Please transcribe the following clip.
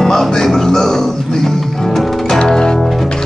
My baby loves me.